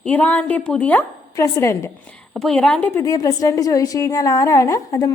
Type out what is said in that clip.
ഇറാന്റെ പുതിയ പ്രസിഡന്റ്. അപ്പോൾ ഇറാന്റെ പുതിയ പ്രസിഡന്റ് ചോദിച്ചു കഴിഞ്ഞാൽ ആരാണ്? അത്?